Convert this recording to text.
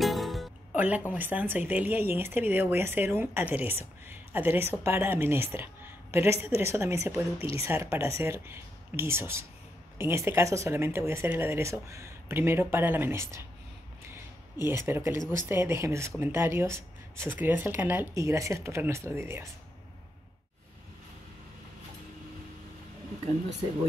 Hola, ¿cómo están? Soy Delia y en este video voy a hacer un aderezo para menestra. Pero este aderezo también se puede utilizar para hacer guisos. En este caso solamente voy a hacer el aderezo primero para la menestra. Y espero que les guste, déjenme sus comentarios, suscríbanse al canal y gracias por ver nuestros videos. Picando cebolla.